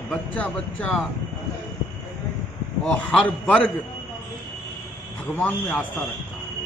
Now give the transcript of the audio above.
बच्चा बच्चा और हर वर्ग भगवान में आस्था रखता है।